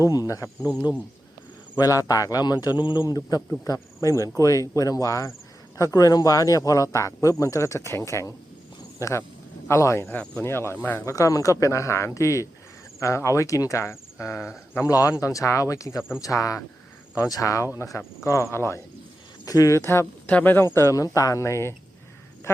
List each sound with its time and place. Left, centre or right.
0.0 s speech: left
1.8 s speech: left
3.6 s speech: left
10.1 s speech: centre
10.4 s speech: left
11.0 s speech: left
14.8 s speech: left
19.5 s speech: left
20.2 s speech: left